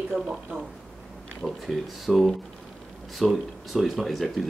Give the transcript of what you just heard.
Bigger bottle. Okay, so it's not exactly.